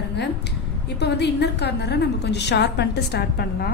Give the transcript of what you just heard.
இப்போ வந்து இன்னர் கார்னரை நம்ம கொஞ்சம் ஷார்ப் பண்ணிட்டு ஸ்டார்ட் பண்ணலாம்.